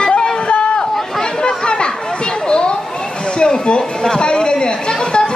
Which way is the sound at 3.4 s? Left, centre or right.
Left.